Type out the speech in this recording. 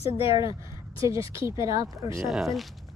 In there to just keep it up or something.